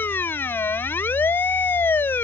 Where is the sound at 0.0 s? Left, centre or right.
Left.